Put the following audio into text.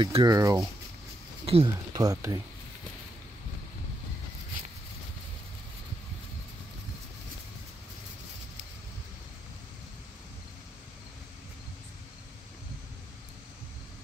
Girl. Good puppy.